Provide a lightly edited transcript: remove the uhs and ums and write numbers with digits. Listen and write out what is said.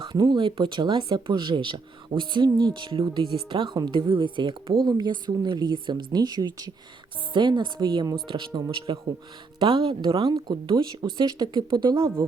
Спалахнула і почалася пожежа. Усю ніч люди зі страхом дивилися, як полум'я суне лісом, знищуючи все на своєму страшному шляху. Та до ранку дощ усе ж таки подолав.